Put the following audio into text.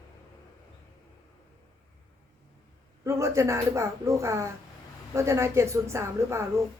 ลูกรจนาหรือเปล่า ลูก รจนา703หรือเปล่าลูก